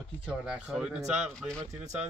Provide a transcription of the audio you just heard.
14 خب، اینه چند قیمت، اینه چند؟